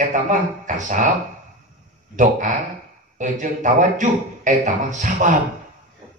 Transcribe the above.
Eta mah kasab, doa, jeung tawajuh, eta mah sabab.